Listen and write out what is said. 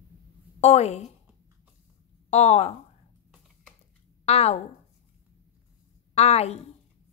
Oi, O, Au, Ai.